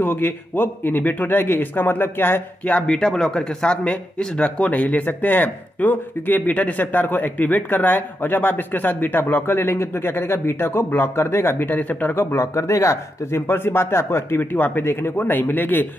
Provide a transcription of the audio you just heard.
होगी वो इनहिबिट हो जाएगी। इसका मतलब क्या है कि आप बीटा ब्लॉकर के साथ में इस ड्रग को नहीं ले सकते हैं। क्यों? क्योंकि ये बीटा रिसेप्टर को एक्टिवेट कर रहा है और जब आप इसके साथ बीटा ब्लॉकर ले लेंगे तो क्या करेगा, बीटा को ब्लॉक कर देगा, बीटा रिसेप्टर को ब्लॉक कर देगा। तो सिंपल सी बात है, आपको एक्टिविटी वहां पे देखने को नहीं मिलेगी।